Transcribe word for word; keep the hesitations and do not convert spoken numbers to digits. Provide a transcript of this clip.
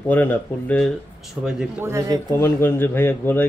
পরে না, পরলে সবাই দেখতে অনেকে কমেন্ট করেন যে ভাইয়া গলায়।